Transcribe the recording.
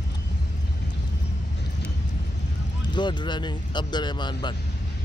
Good running, Abdurrahman Butt.